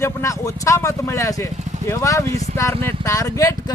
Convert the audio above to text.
ભાજપના ઓછા મત મળ્યા છે એવા વિસ્તારને ટાર્ગેટ.